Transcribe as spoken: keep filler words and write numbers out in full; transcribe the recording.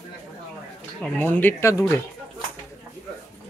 মন্দিরটা দূরে।